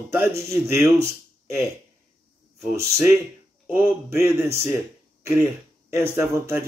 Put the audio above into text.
Vontade de Deus é você obedecer, crer. Esta é a vontade.